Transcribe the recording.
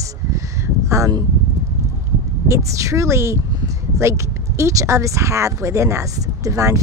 It's truly like each of us have within us divine.